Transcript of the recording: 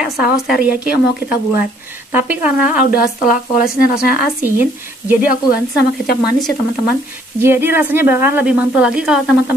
Saus teriyaki yang mau kita buat. Tapi karena udah setelah aku olesin rasanya asin, jadi aku ganti sama kecap manis ya teman-teman. Jadi rasanya bakalan lebih mantul lagi kalau teman-teman.